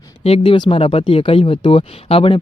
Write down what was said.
એક દિવસ મારા પતિએ કહ્યું હતું, આપણે.